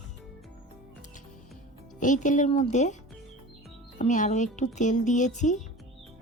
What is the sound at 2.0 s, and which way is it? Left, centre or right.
Speech, left.